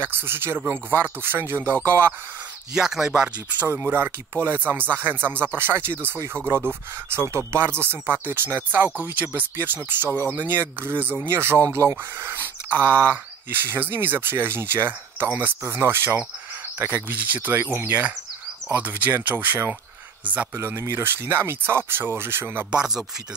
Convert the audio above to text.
Jak słyszycie, robią gwartu wszędzie dookoła. Jak najbardziej pszczoły murarki polecam, zachęcam, zapraszajcie je do swoich ogrodów. Są to bardzo sympatyczne, całkowicie bezpieczne pszczoły. One nie gryzą, nie żądlą, a jeśli się z nimi zaprzyjaźnicie, to one z pewnością, tak jak widzicie tutaj u mnie, odwdzięczą się zapylonymi roślinami, co przełoży się na bardzo obfite